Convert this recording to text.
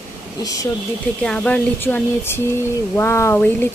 ঈশ্বরদী থেকে আবার লিচু আনিয়েছি। ওয়াও, এই লিচু।